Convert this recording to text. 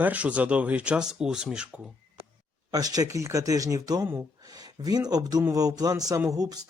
Першу за довгий час усмішку. А ще кілька тижнів тому він обдумував план самогубства.